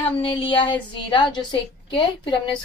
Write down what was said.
हमने लिया है जीरा जो सेक के फिर हमने।